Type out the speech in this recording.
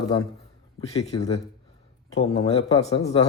Bu şekilde tonlama yaparsanız daha